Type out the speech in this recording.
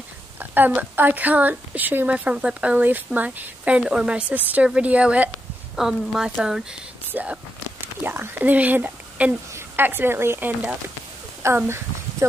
I can't show you my front flip only if my friend or my sister video it on my phone. So, yeah. And they may end up and accidentally end up.